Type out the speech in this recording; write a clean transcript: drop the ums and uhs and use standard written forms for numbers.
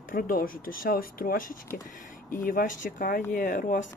Продовжуйте ще ось трошечки, і вас чекає розквіт.